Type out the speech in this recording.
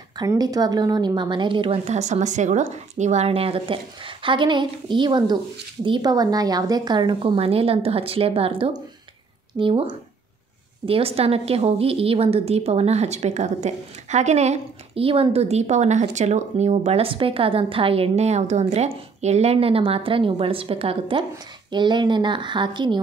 ಖಂಡಿತವಾಗ್ಲೂ ನಿಮ್ಮ ಮನೆಯಲ್ಲಿರುವಂತಹ ಸಮಸ್ಯೆಗಳು ನಿವಾರಣೆ ಆಗುತ್ತೆ. ಹಾಗೆಯೇ ಈ ಒಂದು ದೀಪವನ್ನು ಯಾವುದೇ ಕಾರಣಕ್ಕೂ ಮನೆಯಲ್ಲಂತೂ ಹಚ್ಚಲೇಬಾರ್ದು. ನೀವು ದೇವಸ್ಥಾನಕ್ಕೆ ಹೋಗಿ ಈ ಒಂದು ದೀಪವನ್ನು ಹಚ್ಚಬೇಕಾಗುತ್ತೆ. ಹಾಗೆಯೇ ಈ ಒಂದು ದೀಪವನ್ನು ಹಚ್ಚಲು ನೀವು ಬಳಸಬೇಕಾದಂತಹ ಎಣ್ಣೆ ಯಾವುದು ಅಂದರೆ ಎಳ್ಳೆಣ್ಣೆನ ಮಾತ್ರ ನೀವು ಬಳಸಬೇಕಾಗುತ್ತೆ. ಎಳ್ಳೆಣ್ಣೆನ ಹಾಕಿ ನೀವು.